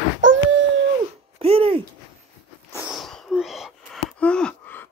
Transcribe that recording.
Oh, Petey! Ah.